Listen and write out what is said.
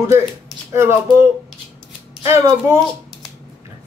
E vabbè, e vabbè.